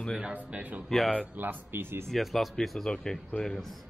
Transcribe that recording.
They are special price, last pieces. Yes, last pieces, okay. Clearance.